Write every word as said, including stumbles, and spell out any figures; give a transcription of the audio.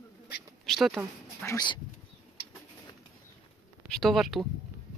Что там, Марусь? Что во рту?